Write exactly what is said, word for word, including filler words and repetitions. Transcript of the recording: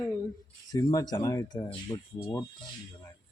Cinema ಚೆನ್ನಾಗೈತೆ, but ಓಡ್ತಾ ಚೆನ್ನಾಗಿ.